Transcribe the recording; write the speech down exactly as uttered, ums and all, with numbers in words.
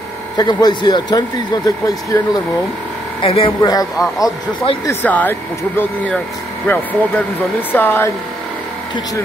Taking place here. ten feet is gonna take place here in the living room. And then we're gonna have, uh, up just like this side, which we're building here. We have four bedrooms on this side, kitchen.